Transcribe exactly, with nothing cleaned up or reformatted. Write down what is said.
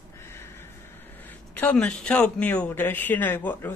Thomas told me all this, you know, what